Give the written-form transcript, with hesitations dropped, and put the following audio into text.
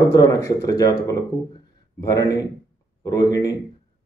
ఆరుద్ర నక్షత్ర జాతకులకు భరణి, రోహిణి,